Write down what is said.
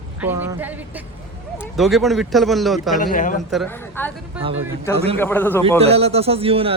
आणि विठ्ठल विठ्ठल. दोघे पण विठ्ठल बनलो होतो आम्ही नंतर. अजून पण. हा बघा. विठ्ठलाला तसाच घेऊन.